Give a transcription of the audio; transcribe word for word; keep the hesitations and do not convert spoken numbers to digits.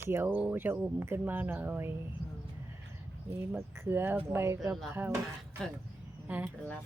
ขียวชอุ่มขึ้นมาหน่อย มีมะเขือใบกะเพรา ฮะ สลับ